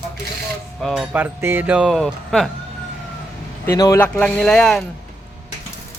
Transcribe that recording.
Partido, boss. Oh, partido. Tinulak lang nila yan.